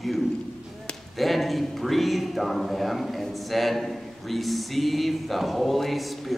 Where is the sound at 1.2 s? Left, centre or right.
Centre.